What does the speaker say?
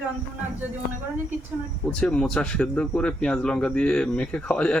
যন্ত্রণা যদি মনে করেন যে কিচ্ছু না। উচ্ছে মোচা সেদ্ধ করে পেঁয়াজ লঙ্কা দিয়ে মেখে খাওয়া যায়।